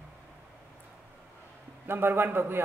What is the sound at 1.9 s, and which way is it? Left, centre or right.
Speech, right.